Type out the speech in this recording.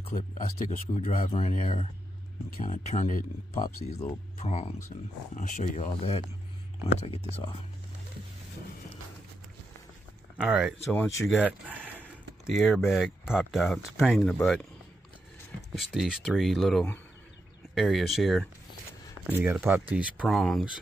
I stick a screwdriver in there and kind of turn it and pops these little prongs, and I'll show you all that once I get this off. All right, so once you got the airbag popped out, it's a pain in the butt. It's these three little areas here, and you got to pop these prongs.